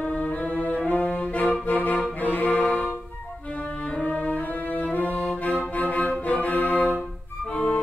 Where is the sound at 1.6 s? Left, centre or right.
Left.